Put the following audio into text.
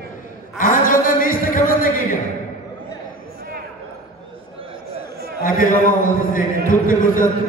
Andijondan nechta komanda kelgan? Aka, yomon qildingiz lekin to'rtta ko'rsatdim.